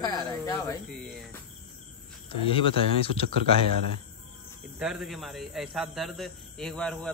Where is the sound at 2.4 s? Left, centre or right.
Centre.